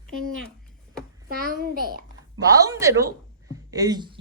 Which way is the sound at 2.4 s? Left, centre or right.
Centre.